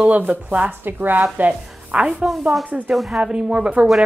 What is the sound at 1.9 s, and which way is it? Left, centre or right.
Speech, right.